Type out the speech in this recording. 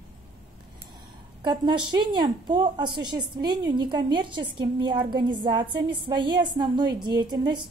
К отношениям по осуществлению некоммерческими организациями своей основной деятельности.